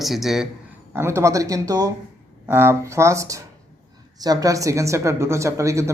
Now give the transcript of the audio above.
যে আমি তোমাদের কিন্তু first chapter, second chapter দুটো চ্যাপ্টারই কিন্তু।